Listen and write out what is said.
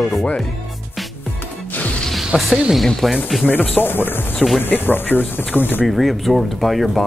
Away. A saline implant is made of salt water, so when it ruptures, it's going to be reabsorbed by your body.